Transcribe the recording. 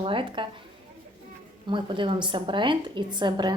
Жилетка. Ми подивимося бренд, і це бренд.